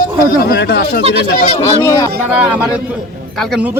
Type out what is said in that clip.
আমি আপনারা আমার কালকে নতুন।